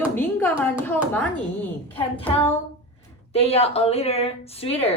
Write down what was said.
민감한 혀만이 can tell they are a little sweeter.